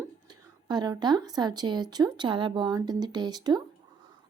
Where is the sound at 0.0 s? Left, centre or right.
Centre.